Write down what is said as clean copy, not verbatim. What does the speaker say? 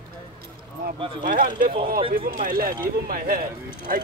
My hand dey for up, even my leg, even my head.